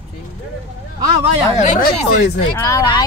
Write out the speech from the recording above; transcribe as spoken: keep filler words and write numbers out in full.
Ah, vaya, vaya recto, dice. Ah,